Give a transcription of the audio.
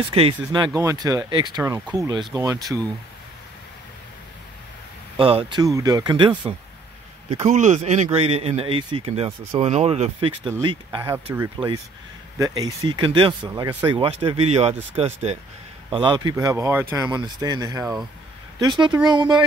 This case, it's not going to an external cooler, it's going to the condenser. The cooler is integrated in the AC condenser. So in order to fix the leak, I have to replace the AC condenser. Like I say, watch that video, I discussed that. A lot of people have a hard time understanding how there's nothing wrong with my